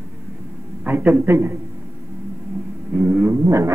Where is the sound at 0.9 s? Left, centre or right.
Right.